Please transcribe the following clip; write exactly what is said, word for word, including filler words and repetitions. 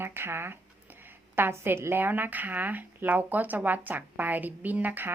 นะคะ ตัดเสร็จแล้วนะคะ เราก็จะวัดจากปลายริบบิ้นนะคะ